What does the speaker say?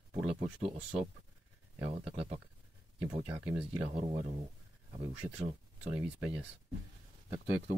Podle počtu osob, jo, takhle pak tím foťákem jezdí nahoru a dolů, aby ušetřil co nejvíc peněz. Tak to je k tomu.